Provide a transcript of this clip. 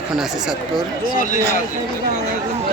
এখন আছি চাঁদপুর।